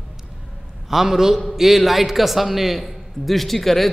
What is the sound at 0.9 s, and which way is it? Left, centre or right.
A man's voice, centre.